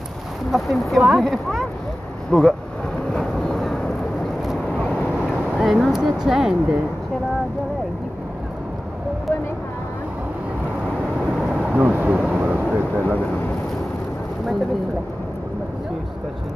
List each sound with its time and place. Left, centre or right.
0.5 s speech: centre
3.1 s vehicle: centre
5.6 s speech: centre
11.3 s vehicle: centre
11.8 s speech: right
12.3 s vehicle: right
13.0 s speech: left